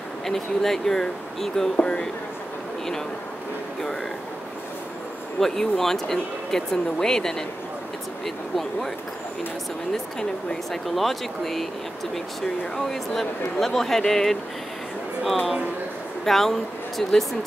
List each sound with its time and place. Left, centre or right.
0.2 s speech: centre
5.4 s speech: centre
10.5 s a woman's voice: centre
12.7 s speech: centre
16.3 s a woman's voice: centre